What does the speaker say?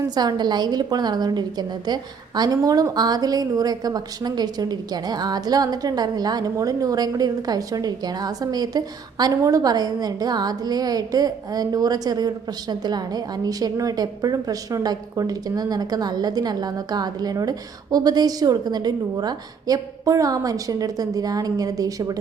സെവന്റെ ലൈവിൽ ഇപ്പോൾ നടന്നുകൊണ്ടിരിക്കുന്നത്. അനുമോളും ആദിലയും നൂറയൊക്കെ ഭക്ഷണം കഴിച്ചുകൊണ്ടിരിക്കുകയാണ്. ആദില വന്നിട്ടുണ്ടായിരുന്നില്ല, അനുമോളും നൂറയും കൂടി ഇരുന്ന് കഴിച്ചുകൊണ്ടിരിക്കുകയാണ്. ആ സമയത്ത് അനുമോള് പറയുന്നുണ്ട്, ആദിലയായിട്ട് നൂറ ചെറിയൊരു പ്രശ്നത്തിലാണ്, അനീഷേട്ടനുമായിട്ട് എപ്പോഴും പ്രശ്നം ഉണ്ടാക്കിക്കൊണ്ടിരിക്കുന്നത് നിനക്ക് നല്ലതിനല്ല എന്നൊക്കെ ആദിലനോട് ഉപദേശിച്ചു കൊടുക്കുന്നുണ്ട് നൂറ. എപ്പോഴും ആ മനുഷ്യന്റെ അടുത്ത് എന്തിനാണ് ഇങ്ങനെ ദേഷ്യപ്പെട്ട്